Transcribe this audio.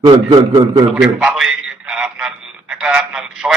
Good, good, good, good, good. ভালোই আপনার একটা আপনার সবাই।